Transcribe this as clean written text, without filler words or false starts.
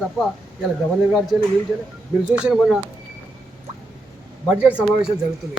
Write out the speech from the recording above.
తప్ప ఇలా గవర్నర్ గారు చేయలేదు, మేము చేయలేదు. మీరు చూసిన మొన్న బడ్జెట్ సమావేశాలు జరుగుతున్నాయి.